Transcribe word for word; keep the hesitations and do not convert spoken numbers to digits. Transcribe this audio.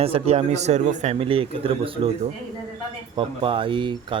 त्यासाठी आम्ही सर्व फॅमिली एकत्र बसलो होतो, पप्पा, आई, का.